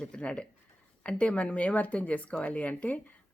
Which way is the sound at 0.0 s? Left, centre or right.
Centre.